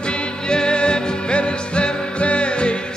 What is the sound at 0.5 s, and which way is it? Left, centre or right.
Music, left.